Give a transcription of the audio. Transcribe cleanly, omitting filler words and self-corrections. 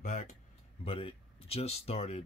Back, but it just started.